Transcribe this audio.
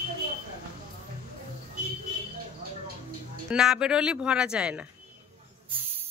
না বেরোলে ভরা যায় না।